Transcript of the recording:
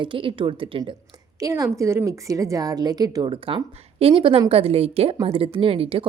ഇട്ട് കൊടുത്തിട്ടുണ്ട്. ഇനി നമുക്കിതൊരു മിക്സിയുടെ ജാറിലേക്ക് ഇട്ട് കൊടുക്കാം. ഇനിയിപ്പോൾ നമുക്കതിലേക്ക് മധുരത്തിന് വേണ്ടിയിട്ട്.